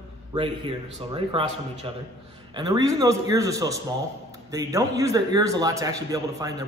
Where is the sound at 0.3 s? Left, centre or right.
Centre.